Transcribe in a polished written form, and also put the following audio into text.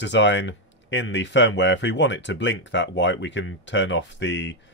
design in the firmware, if we want it to blink that white, we can turn off the